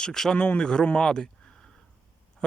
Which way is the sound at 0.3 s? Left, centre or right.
Left.